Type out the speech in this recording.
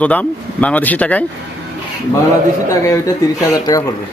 দাম বাংলাদেশি টাকায়? বাংলাদেশি টাকায় ওইটা 30,000 টাকা পড়বে।